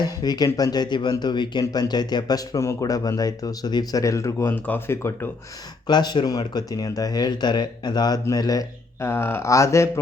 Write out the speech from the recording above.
Weekend ಪಂಚಾಯತಿ ಬಂತು. Weekend ಪಂಚಾಯತಿಯ first promo ಕೂಡ ಬಂದಾಯಿತು. Sudeep sir ಎಲ್ರಿಗೂ ಒಂದು ಕಾಫಿ ಕೊಟ್ಟು ಕ್ಲಾಸ್ ಶುರು ಮಾಡ್ಕೋತೀನಿ ಅಂತ ಹೇಳ್ತಾರೆ. ಅದಾದಮೇಲೆ ಅದೇ.